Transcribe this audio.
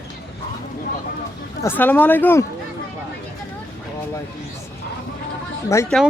আসসালামু আলাইকুম ভাই, কেমন?